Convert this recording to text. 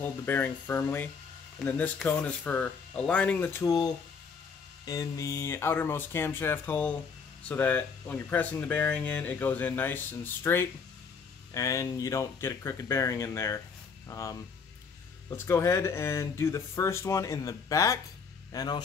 Hold the bearing firmly. And then this cone is for aligning the tool in the outermost camshaft hole so that when you're pressing the bearing in, it goes in nice and straight and you don't get a crooked bearing in there. Let's go ahead and do the first one in the back, and I'll